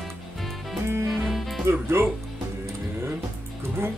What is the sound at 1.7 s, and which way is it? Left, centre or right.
Music, right.